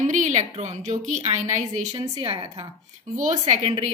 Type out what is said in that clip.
Primary electron जो कि ionization से आया था वो सेकेंडरी।